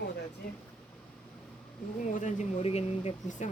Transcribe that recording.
모자지? 누구 모자인지 모르겠는데 불쌍.